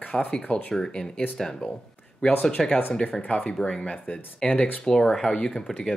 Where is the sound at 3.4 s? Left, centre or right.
Centre.